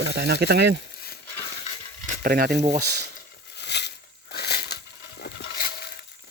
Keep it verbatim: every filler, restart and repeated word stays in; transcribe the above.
Wala tayo nakita ngayon. Try natin bukas.